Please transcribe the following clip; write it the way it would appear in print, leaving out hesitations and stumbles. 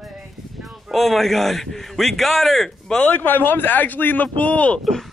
Oh my God, we got her! But look, my mom's actually in the pool.